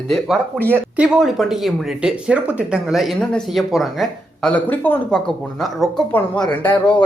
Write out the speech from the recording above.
வரக்கூடிய தீபாவளி பண்டிகையை முன்னிட்டு சிறப்பு திட்டங்களை என்னென்ன செய்ய போறாங்க, அதில் குறிப்பாக வந்து பார்க்க போகணும்னா ரொக்க பணமாக 2000 ரூபா.